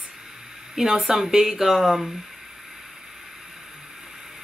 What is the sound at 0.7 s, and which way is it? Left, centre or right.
Speech, centre.